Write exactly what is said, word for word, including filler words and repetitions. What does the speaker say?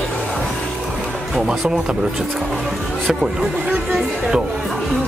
お前そのまま食べるっちゅうやつか。せこいな。どう？